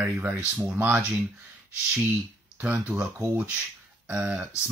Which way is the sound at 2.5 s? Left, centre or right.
Right.